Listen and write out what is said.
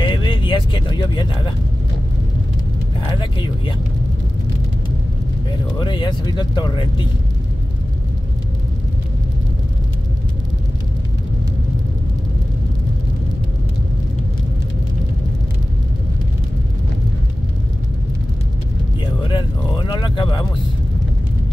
9 días que no llovía nada. Nada que llovía. Pero ahora ya se vino el torrente. Y ahora no lo acabamos.